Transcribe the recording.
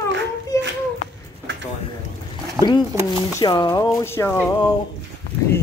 That's all I know. Bing bong xiao xiao.